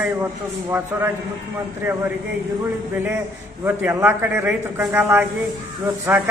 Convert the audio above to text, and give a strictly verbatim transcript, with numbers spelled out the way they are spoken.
ಇವತ್ತು ಬಸವರಾಜ ಮುಖ್ಯಮಂತ್ರಿ ಅವರಿಗೆ ಈರುಳ್ಳಿ ಬೆಲೆ ಇವತ್ತು ಎಲ್ಲ ಕಡೆ ರೈತರು ಕಂಗಾಲಾಗಿ ಇವತ್ತು.